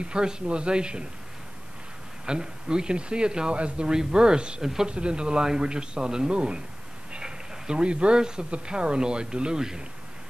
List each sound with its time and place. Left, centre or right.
0.0 s speech: right
2.2 s speech: right